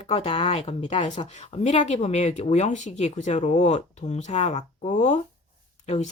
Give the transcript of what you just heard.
거다 이겁니다. 그래서 엄밀하게 보면 여기 5형식의 구조로 동사 왔고 여기.